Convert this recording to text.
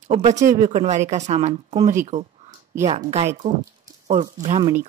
और बचे हुए कुंवारे का सामान कुम्हरी को या गाय को और ब्राह्मणी।